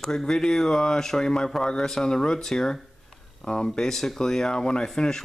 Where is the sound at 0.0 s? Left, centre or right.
Centre.